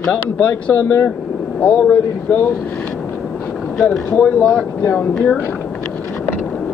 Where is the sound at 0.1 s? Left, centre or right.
Centre.